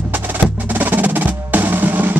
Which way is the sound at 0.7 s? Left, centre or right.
Right.